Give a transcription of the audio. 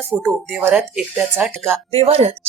Photo देवाऱ्यात एकट्याचा टका देवाऱ्यात.